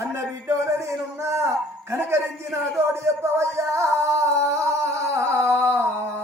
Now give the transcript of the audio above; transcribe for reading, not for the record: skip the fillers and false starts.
అన్న బిడ్డోల నేనున్నా కనకరించి నా తోడు చెప్పవయ్యా.